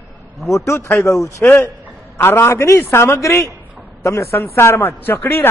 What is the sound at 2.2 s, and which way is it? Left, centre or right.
A man's voice, left.